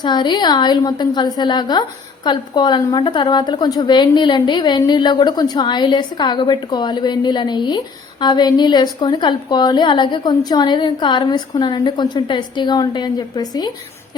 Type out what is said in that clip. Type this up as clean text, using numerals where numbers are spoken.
ఒకసారి ఆయిల్ మొత్తం కలిసేలాగా కలుపుకోవాలన్నమాట. తర్వాత కొంచెం వేడి నీళ్ళు అండి, వేడి నీళ్ళలో కూడా కొంచెం ఆయిల్ వేసి కాగబెట్టుకోవాలి. వేడి నీళ్ళు అనేవి ఆ వేడి నీళ్ళు వేసుకొని కలుపుకోవాలి. అలాగే కొంచెం అనేది నేను కారం వేసుకున్నానండి, కొంచెం టేస్టీగా ఉంటాయి అని చెప్పేసి.